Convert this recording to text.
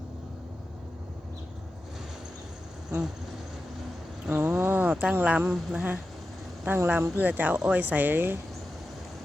อ๋อตั้งลำนะคะ ตั้งลำเพื่อจะเอาอ้อยใส่